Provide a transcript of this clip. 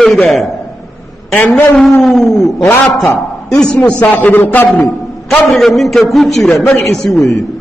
Jeedaa annahu Laata ismu saaxibilqabri, qabriga ninka ku jira magaciisi weeye.